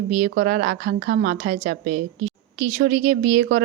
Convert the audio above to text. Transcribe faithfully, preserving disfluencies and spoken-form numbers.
বিয়ে করার আকাঙ্ক্ষা মাথায় চাপে। কিশোরীকে বিয়ে করার।